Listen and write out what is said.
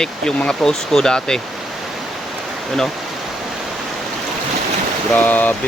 Yung mga post ko dati. You know? Grabe.